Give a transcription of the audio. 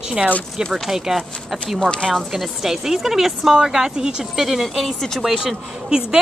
You know, give or take a few more pounds going to stay. So he's going to be a smaller guy, so he should fit in any situation. He's